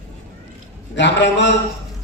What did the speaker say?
ગામડામાં.